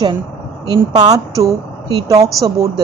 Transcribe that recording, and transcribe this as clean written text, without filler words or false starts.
In part 2, he talks about the